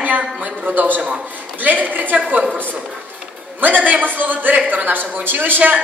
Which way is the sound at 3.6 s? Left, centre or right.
Right.